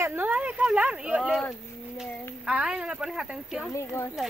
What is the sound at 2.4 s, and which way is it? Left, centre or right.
Speech, centre.